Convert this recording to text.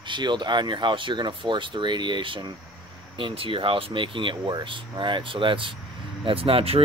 shield on your house, you're going to force the radiation into your house, making it worse. All right, so that's not true.